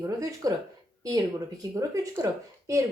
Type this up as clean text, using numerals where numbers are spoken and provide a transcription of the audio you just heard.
Grup, 3 grup. 1 grup, 2 grup, 3 grup. 1